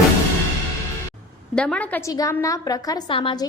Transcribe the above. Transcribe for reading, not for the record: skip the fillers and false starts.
દમણ કચીગામના પ્રખર સામાજિક.